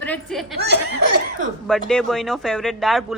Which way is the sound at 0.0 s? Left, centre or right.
Centre.